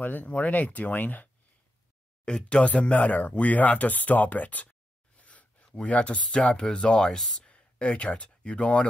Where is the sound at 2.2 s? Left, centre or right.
Centre.